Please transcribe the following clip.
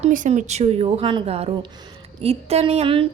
బాప్తిసమిచ్చు యోహాను గారు. ఇతని.